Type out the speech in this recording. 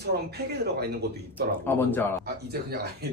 처럼 팩에 들어가 있는 것도 있더라고. 아, 뭔지 알아. 아, 이제 그냥 아예.